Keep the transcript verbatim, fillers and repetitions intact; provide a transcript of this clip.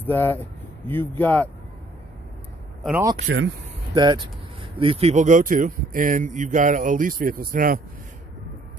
That you've got an auction that these people go to, and you've got a lease vehicle. So now,